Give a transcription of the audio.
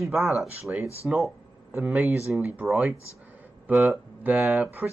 Too bad actually. It's not amazingly bright, but they're pretty.